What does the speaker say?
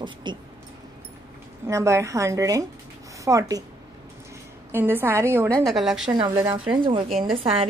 50. Number 140. இந்த சாரியோட இந்த கலெக்ஷன் அவ்வளோதான் ஃப்ரெண்ட்ஸ். உங்களுக்கு எந்த சாரீ